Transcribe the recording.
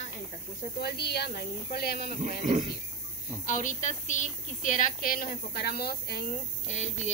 En el transcurso de todo el día, no hay ningún problema, me pueden decir. Ahorita sí quisiera que nos enfocáramos en el video.